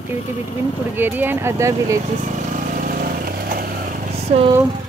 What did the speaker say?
Activity between Kudgeri and other villages. So.